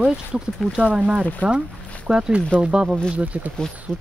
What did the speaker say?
Е, че тук се получава една река, която издълбава, виждате какво се случва.